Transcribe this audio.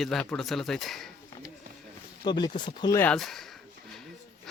बाहेर पुढं चालत आहेत. पब्लिक तसं फुल आहे आज.